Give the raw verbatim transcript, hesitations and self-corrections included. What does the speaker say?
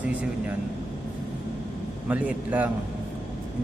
Sisiw niyan, maliit lang.